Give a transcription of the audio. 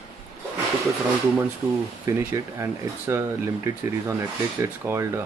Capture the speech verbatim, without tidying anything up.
It took us around two months to finish it, and it's a limited series on Netflix. It's called uh,